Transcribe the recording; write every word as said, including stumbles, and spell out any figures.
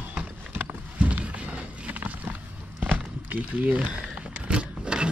Okay, clear.